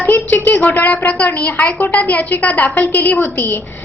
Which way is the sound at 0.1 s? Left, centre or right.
Left.